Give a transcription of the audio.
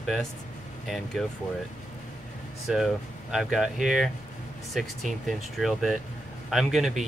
Best and go for it. So I've got here 16th inch drill bit. I'm going to be